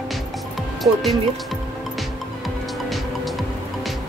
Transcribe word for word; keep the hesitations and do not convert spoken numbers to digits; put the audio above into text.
कोथिंबीर.